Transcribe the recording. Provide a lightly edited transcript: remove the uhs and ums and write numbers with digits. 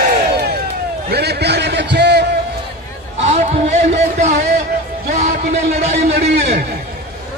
मेरे प्यारे बच्चों, आप वो योद्धा हो जो आपने लड़ाई लड़ी है।